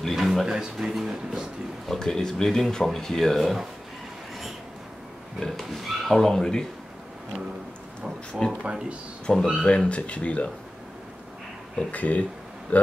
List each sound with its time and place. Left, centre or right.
0.0 s a sound: centre
0.6 s speech: centre
1.9 s speech: centre
5.4 s speech: centre
8.6 s speech: right
9.2 s speech: centre
9.6 s speech: left
11.9 s speech: left